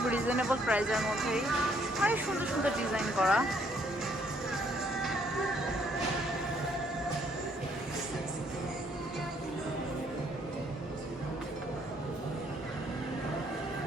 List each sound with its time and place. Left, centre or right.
0.0 s speech: centre
5.0 s music: centre